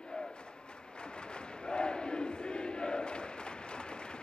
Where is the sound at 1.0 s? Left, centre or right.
Left.